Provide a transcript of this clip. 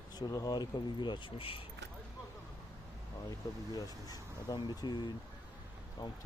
Şurada harika bir gül açmış. Harika bir gül açmış. Adam bütün tam.